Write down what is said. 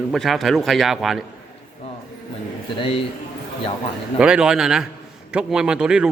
เมื่อเช้าถ่ายรูปใครยาวกว่าเนี่ย ก็เหมือนจะได้ยาวกว่านิดหน่อย เราได้ลอยหน่อยนะ ชกมวยมาตัวนี้